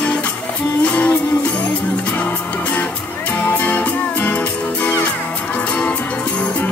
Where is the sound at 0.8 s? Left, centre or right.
Left.